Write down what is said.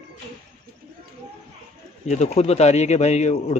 ये तो खुद बता रही है कि भाई ये उड़।